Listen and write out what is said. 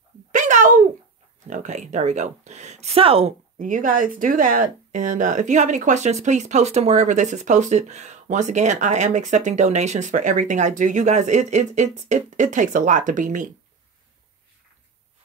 Bingo! Okay, there we go. So you guys do that. And if you have any questions, please post them wherever this is posted. Once again, I am accepting donations for everything I do. You guys, it takes a lot to be me.